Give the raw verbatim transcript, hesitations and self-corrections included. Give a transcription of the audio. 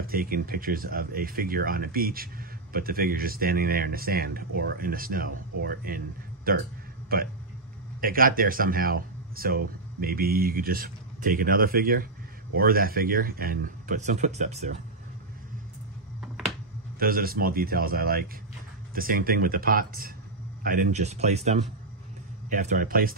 Taken pictures of a figure on a beach, but the figure's just standing there in the sand or in the snow or in dirt. But it got there somehow, so maybe you could just take another figure or that figure and put some footsteps through. Those are the small details I like. The same thing with the pots. I didn't just place them. After I placed